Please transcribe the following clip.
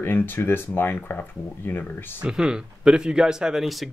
Into this Minecraft universe. But if you guys have any suggestions,